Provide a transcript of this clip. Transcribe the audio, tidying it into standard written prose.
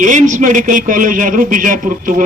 AIIMS medical college ಆದ್ರೂ ಬಿಜಾಪುರಕ್ಕೆ.